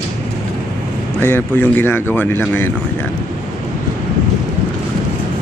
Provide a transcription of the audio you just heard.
Ayan po yung ginagawa nila ngayon. Oh, ayan.